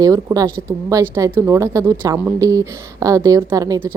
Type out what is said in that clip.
ದೇವ್ರು ಕೂಡ ಅಷ್ಟೇ ತುಂಬ ಇಷ್ಟ ಆಯಿತು ನೋಡೋಕೆ. ಅದು ಚಾಮುಂಡಿ ದೇವ್ರ ಥರನೇ ಇತ್ತು.